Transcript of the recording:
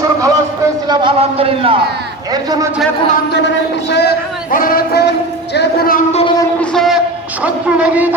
খালাস পেয়েছিলাম আলহামদুলিল্লাহ। এর জন্য যে কোনো আন্দোলনের বিষয়ে মনে রাখবেন, যে কোনো আন্দোলনের বিষয়ে শত্রু লেগেই।